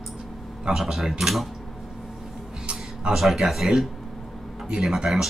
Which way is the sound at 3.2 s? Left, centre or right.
Centre.